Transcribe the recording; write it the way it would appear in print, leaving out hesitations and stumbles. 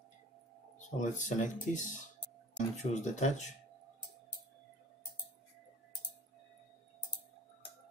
So let's select this and choose detach.